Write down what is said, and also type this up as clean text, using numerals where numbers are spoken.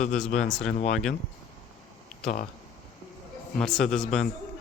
Mercedes-Benz Rennwagen та Mercedes-Benz.